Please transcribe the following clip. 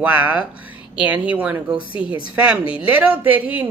While, and he want to go see his family. Little did he